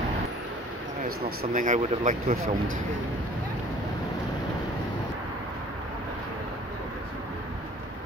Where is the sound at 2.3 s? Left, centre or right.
Right.